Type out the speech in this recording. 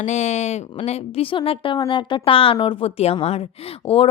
মানে মানে ভীষণ একটা মানে একটা টান ওর প্রতি আমার। ওর।